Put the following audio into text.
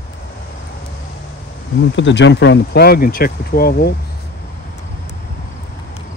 I'm going to put the jumper on the plug and check for 12 volts.